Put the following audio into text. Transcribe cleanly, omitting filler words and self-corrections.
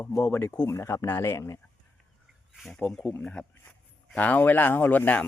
บ่ได้คุ้มนะครับหน้าแล้งเนี่ย ผมคุ้มนะครับ ถ้าเอาเวลาเรารดน้ำ